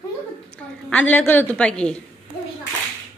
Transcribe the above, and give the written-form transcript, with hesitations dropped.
அதில் இருக்கிற துப்பாக்கி.